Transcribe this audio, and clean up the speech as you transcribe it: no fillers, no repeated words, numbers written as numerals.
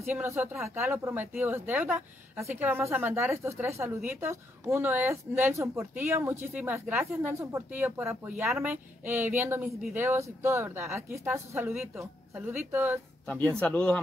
Decimos nosotros acá, lo prometido es deuda, así que vamos a mandar estos tres saluditos. Uno es Nelson Portillo, muchísimas gracias Nelson Portillo por apoyarme viendo mis videos y todo, ¿verdad? Aquí está su saludito. Saluditos. También saludos a